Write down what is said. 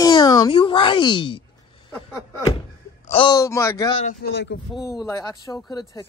Damn, you right. Oh my God, I feel like a fool. Like I sure could have taken.